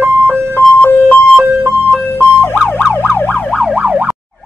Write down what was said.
(no speech)